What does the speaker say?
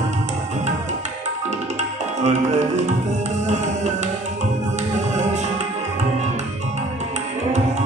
अगर तलाश।